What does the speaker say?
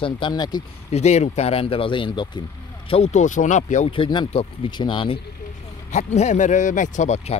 Köszöntem nekik, és délután rendel az én dokim. És a utolsó napja, úgyhogy nem tudok mit csinálni. Hát nem, mert megy szabadság.